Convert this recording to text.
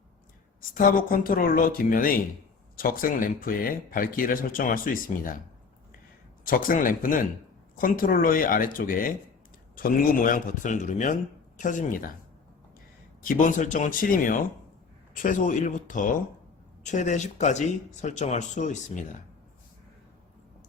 스타보 컨트롤러 뒷면의 적색 램프의 밝기를 설정할 수 있습니다. 적색 램프는 컨트롤러의 아래쪽에 전구 모양 버튼을 누르면 켜집니다. 기본 설정은 7이며 최소 1부터 최대 10까지 설정할 수 있습니다.